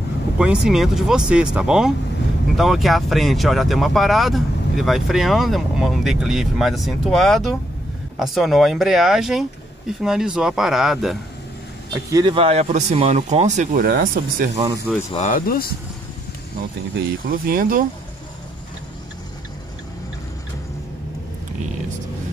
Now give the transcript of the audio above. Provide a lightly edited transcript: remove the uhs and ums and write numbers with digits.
o conhecimento de vocês, tá bom? Então aqui à frente, ó, já tem uma parada, ele vai freando, um declive mais acentuado, acionou a embreagem e finalizou a parada. Aqui ele vai aproximando com segurança, observando os dois lados. Não tem veículo vindo. Isso.